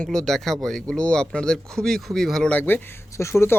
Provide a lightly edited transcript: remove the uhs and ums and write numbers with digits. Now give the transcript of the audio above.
দেখাবো এগুলো আপনাদের খুবই খুবই ভালো লাগবে। সো শুরুতে।